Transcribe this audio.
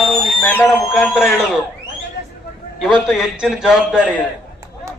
ನಿಮ್ಮೆಲ್ಲರ ಮುಖಾಂತರ ಹೇಳೋದು, ಇವತ್ತು ಹೆಚ್ಚಿನ ಜವಾಬ್ದಾರಿ ಇದೆ.